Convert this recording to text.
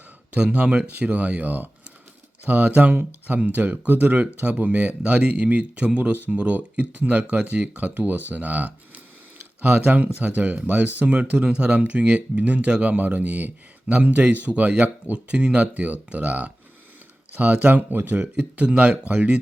전함을 싫어하여. 4장 3절 그들을 잡음에 날이 이미 저물었으므로 이튿날까지 가두었으나. 4장 4절 말씀을 들은 사람 중에 믿는 자가 많으니 남자의 수가 약 5천이나 되었더라. 4장 5절 이튿날 관리.